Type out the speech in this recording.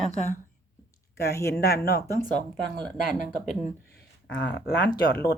นะคะ ก็เห็นด้านนอกทั้งสองฝั่งด้านนั้นก็เป็น ลานจอดรถ